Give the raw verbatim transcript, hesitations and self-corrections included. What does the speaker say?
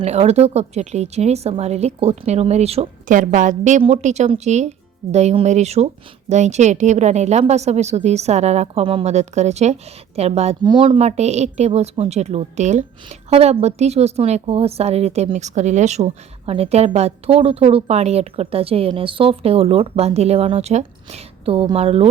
અને અડધો કપ જેટલી ઝીણી સમારેલી કોથમીર ઉમેરીશું. ત્યારબાદ બે મોટી ચમચી દહીં ઉમેરીશું. દહીં છે ઢેબરાને લાંબા સમય સુધી સારા રાખવામાં મદદ કરે છે. ત્યારબાદ મોણ માટે એક ટેબલ સ્પૂન જેટલું તેલ. હવે આ બધી જ વસ્તુને એક વખત સારી રીતે મિક્સ કરી લેશું અને ત્યારબાદ થોડું થોડું પાણી એડ કરતા જઈ અને સોફ્ટ એવો લોટ બાંધી લેવાનો છે. તો મારો લોટ